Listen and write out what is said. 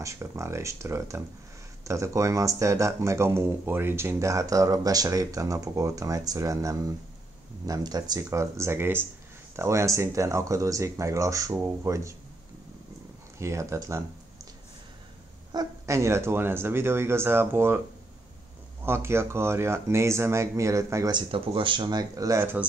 Másikat már le is töröltem. Tehát a Coinmaster, de meg a Mu Origin, de hát arra be se léptem napok óta, egyszerűen nem tetszik az egész. Tehát olyan szinten akadozik, meg lassú, hogy hihetetlen. Hát ennyi lett volna ez a videó igazából. Aki akarja, nézze meg, mielőtt megveszi, tapogassa meg, lehet hozzá.